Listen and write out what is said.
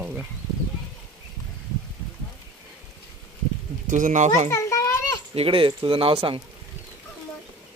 तुझं नाव सांग. इकडे ये, तुझं नाव सांग.